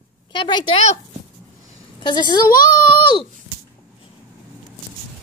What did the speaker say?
Can't break through. Because this is a wall!